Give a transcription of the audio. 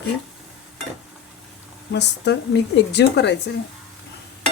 की मस्त मी एकजीव करायचं आहे.